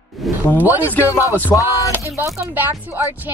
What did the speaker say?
What is good, Marble Squad? And welcome back to our channel.